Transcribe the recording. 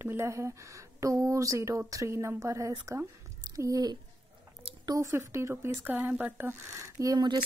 मिला है, 203 नंबर है इसका। ये 250 रुपीज़ का है, बट ये मुझे।